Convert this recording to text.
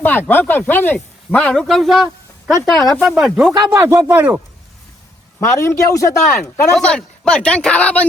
બાંધવા કરશો નહીં. મારું કહું છે કે તારા પર બધું કા બાંધવો પડ્યો? મારું એમ કેવું છે તાન કરે છે. બધાને ખાવા.